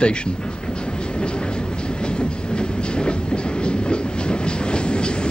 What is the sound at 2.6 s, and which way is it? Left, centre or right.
Train, left.